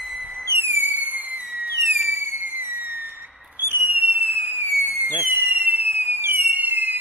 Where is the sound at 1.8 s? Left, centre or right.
Right.